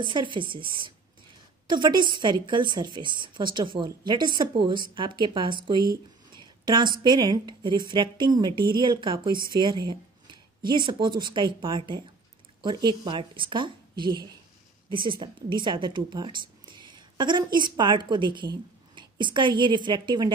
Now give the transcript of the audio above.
Surfaces. तो what is spherical surface? First of all let us suppose आपके पास कोई transparent refracting material का कोई स्फीयर है, ये सपोज उसका एक पार्ट है और एक पार्ट इसका ये है। These are the two parts. अगर हम इस पार्ट को देखें, इसका ये रिफ्रैक्टिव इंडेक्स।